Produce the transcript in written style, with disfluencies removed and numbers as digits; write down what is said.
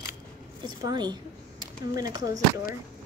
It's Bonnie. I'm gonna close the door.